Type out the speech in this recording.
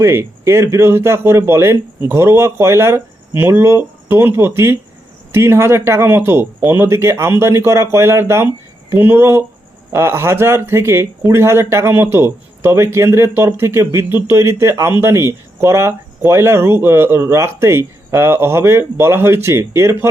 এর বিরোধিতা করে বলেন, ঘরোয়া কয়লার মূল্য টন প্রতি 3000 টাকা মতো, অন্যদিকে আমদানি করা কয়লার দাম 15,000 থেকে 20,000 টাকা মতো। তবে কেন্দ্রের তরফ থেকে বিদ্যুৎ তৈরিতে আমদানি করা কয়লা রাখতেই হবে বলা হয়েছে। এর ফলে।